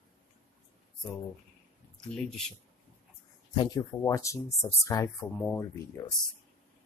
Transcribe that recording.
So leadership. Thank you for watching. Subscribe for more videos.